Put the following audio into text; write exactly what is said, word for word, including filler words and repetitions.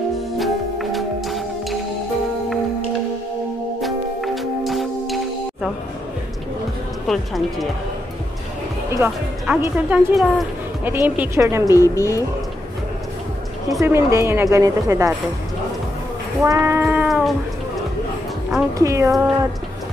So, 돌잔치야. 이거 아기 돌잔치라. Ito yung picture ng baby. Si Sumin din, yung na ganito siya dati. Wow! Ang cute!